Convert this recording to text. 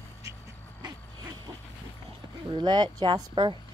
Roulette, Jasper.